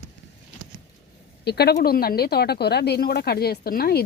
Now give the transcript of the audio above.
ఇక్కడ కూడా ఉందండి తోటకూర, దీన్ని కూడా కట్ చేస్తున్నా.